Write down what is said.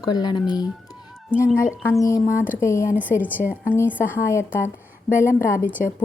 കൊള്ളണമേ. ഞങ്ങൾ അങ്ങേ മാതൃകയെ അനുസരിച്ച് അങ്ങേ സഹായത്താൽ ബലം പ്രാപിച്ച്.